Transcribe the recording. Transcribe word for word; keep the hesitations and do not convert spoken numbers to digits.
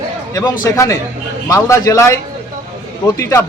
এবং সেখানে মালদা জেলায় প্রতিটা।